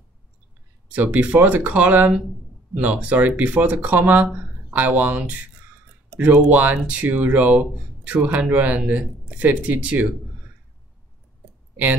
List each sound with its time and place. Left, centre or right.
0.9 s speech: right
11.7 s speech: right